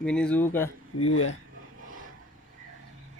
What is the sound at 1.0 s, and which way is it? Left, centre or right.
Speech, left.